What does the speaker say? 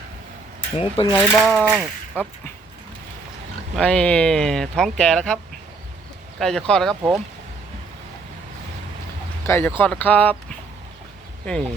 หูเป็นไงบ้างครับ ไม่ท้องแก่แล้วครับ ใกล้จะคลอดแล้วครับผม ใกล้จะคลอดแล้วครับ นี่